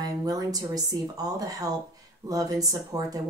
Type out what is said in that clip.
I am willing to receive all the help, love, and support that